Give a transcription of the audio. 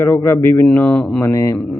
বিভিন্ন মানে।